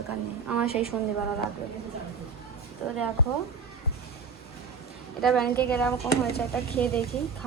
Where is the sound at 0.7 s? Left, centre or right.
Centre.